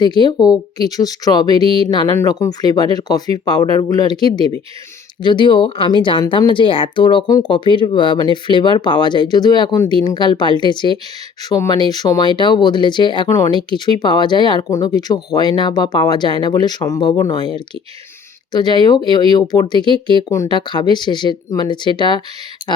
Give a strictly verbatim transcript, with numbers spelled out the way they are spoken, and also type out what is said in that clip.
থেকে ও কিছু স্ট্রবেরি, নানান রকম ফ্লেভারের কফি পাউডারগুলো আর কি দেবে। যদিও আমি জানতাম না যে এত রকম কফির মানে ফ্লেভার পাওয়া যায়। যদিও এখন দিনকাল পাল্টেছে, মানে সময়টাও বদলেছে, এখন অনেক কিছুই পাওয়া যায়, আর কোনো কিছু হয় না বা পাওয়া যায় না বলে সম্ভবও নয় আর কি। তো যাই হোক, এই ওপর থেকে কে কোনটা খাবে শেষে মানে সেটা।